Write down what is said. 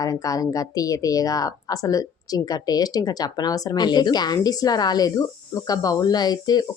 కారం కారంగా, తీయ తీయగా, అసలు ఇంకా టేస్ట్ ఇంకా చెప్పనవసరమే లేదు. క్యాండీస్లా రాలేదు. ఒక బౌల్లో అయితే.